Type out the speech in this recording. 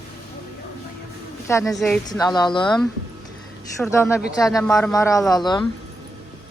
Bir tane zeytin alalım. Şuradan da bir tane marmara alalım.